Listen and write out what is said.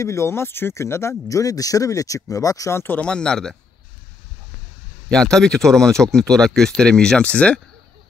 Bile olmaz çünkü neden? Johnny dışarı bile çıkmıyor. Bak şu an Toraman nerede? Yani tabii ki Toraman'ı çok net olarak gösteremeyeceğim size.